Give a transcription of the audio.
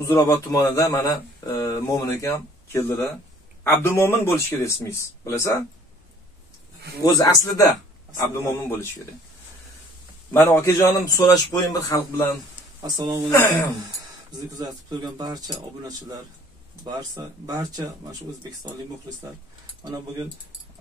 Muzrabot tumanida mana Mo'min akam keldilar. Abdumo'min bo'lishi kerak ismingiz, bilasan? O'zi aslida Abdumo'min bo'lishi kerak. Mana okajonim, so'rashib qo'ying bir xalq bilan. Assalomu alaykum. Bizni kuzatib turgan barcha obunachilar, barcha mana shu o'zbekistonlik muxlislar. Mana bugun.